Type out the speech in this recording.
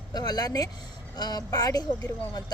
ಹೊಲನೇ body ಹೋಗಿರುವಂಥ.